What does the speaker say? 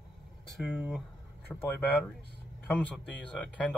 Two AAA batteries. Comes with these Kendall.